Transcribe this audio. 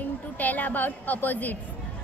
To tell about opposites.